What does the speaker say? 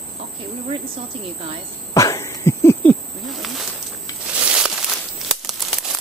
Okay, we weren't insulting you guys. Really?